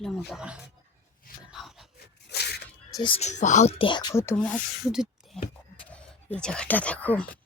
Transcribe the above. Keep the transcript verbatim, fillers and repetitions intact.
Just wow, দেখো তোমরা শুধু দেখো এই জায়গাটা দেখো।